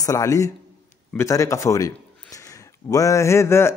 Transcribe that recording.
عليه بطريقة فورية. وهذا.